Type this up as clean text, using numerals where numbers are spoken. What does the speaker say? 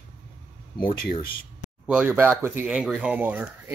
More tears. Well, you're back with the angry homeowner.